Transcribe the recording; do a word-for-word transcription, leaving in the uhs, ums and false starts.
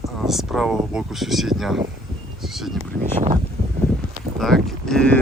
З правого боку сусідня, сусіднє приміщення. Так, і